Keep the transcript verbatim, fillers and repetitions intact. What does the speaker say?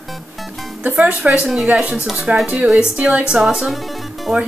The first person you guys should subscribe to is Steelix Awesome, or